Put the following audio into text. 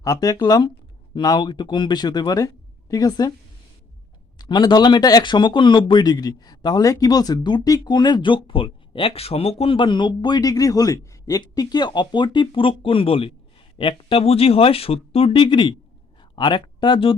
হাতে আঁকলাম, নাও একটু কম বেশি হতে পারে, ঠিক আছে। মানে ধরলাম এটা এক সমকোণ 90 ডিগ্রি, তাহলে কি বলছে, দুটি কোণের যোগফল এক সমকোণ বা 90 ডিগ্রি হলে একটিকে অপরটি পূরক কোণ বলে। একটা বুঝি হয় 70 ডিগ্রি, আর একটা যদি